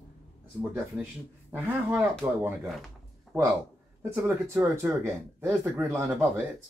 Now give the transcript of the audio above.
That's some more definition. Now, how high up do I want to go? Well, let's have a look at 202 again. There's the grid line above it.